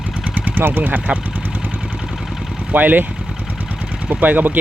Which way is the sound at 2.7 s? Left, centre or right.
Right.